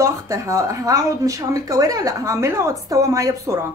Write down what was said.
ضغط هقعد مش هعمل كوارع، لا هعملها وهتستوى معايا بسرعة.